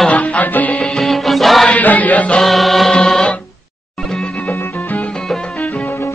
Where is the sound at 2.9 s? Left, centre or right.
Centre.